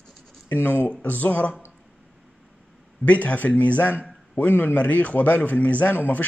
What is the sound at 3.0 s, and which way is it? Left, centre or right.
A man's voice, left.